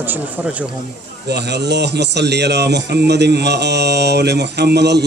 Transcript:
فرجهم. اللهم صل على محمد وآل محمد.